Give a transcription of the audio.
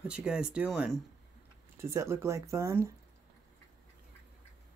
What you guys doing? Does that look like fun?